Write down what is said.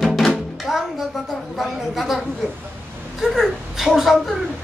땅땅땅땅땅땅. 그래 서울 사람들.